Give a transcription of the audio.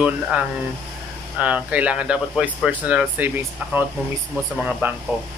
Yun ang kailangan dapat po is personal savings account mo mismo sa mga bangko.